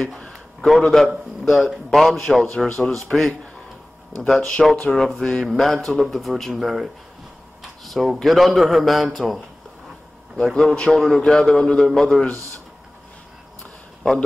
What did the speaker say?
Go to that bomb shelter, so to speak, that shelter of the mantle of the Virgin Mary. So get under her mantle, like little children who gather under their mother's